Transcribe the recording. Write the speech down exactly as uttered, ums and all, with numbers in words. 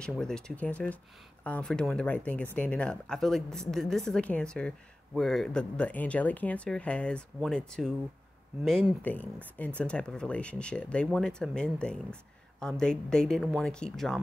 Where there's two Cancers, um, for doing the right thing and standing up. I feel like this, this is a Cancer where the, the angelic Cancer has wanted to mend things in some type of relationship. They wanted to mend things. Um, they, they didn't want to keep drama.